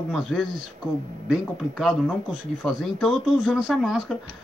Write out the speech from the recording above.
Algumas vezes ficou bem complicado, não consegui fazer, então eu estou usando essa máscara.